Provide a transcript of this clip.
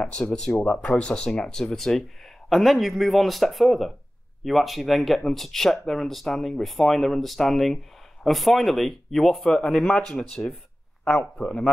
Activity or that processing activity. And then you move on a step further. You actually then get them to check their understanding, refine their understanding, and finally, you offer an imaginative output, an